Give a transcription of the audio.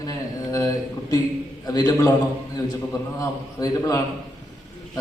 ഇങ്ങനെ കുട്ടി അവൈലബിൾ ആണോ എന്ന് ചോദിച്ചപ്പോൾ പറഞ്ഞു, ആ അവൈലബിൾ ആണ്.